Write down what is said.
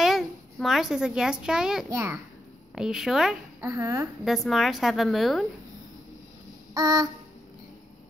Mars is a gas giant? Yeah. Are you sure? Uh-huh. Does Mars have a moon?